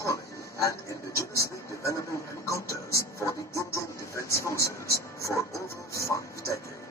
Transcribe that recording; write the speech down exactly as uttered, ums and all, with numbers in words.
And indigenously developing helicopters for the Indian Defence Forces for over five decades.